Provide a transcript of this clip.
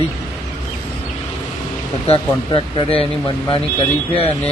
છતાં કોન્ટ્રાક્ટરે એની મનમાની કરી છે અને.